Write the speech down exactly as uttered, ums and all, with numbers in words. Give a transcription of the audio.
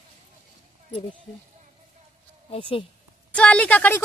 ये देखिए ऐसे वाली ककड़ी।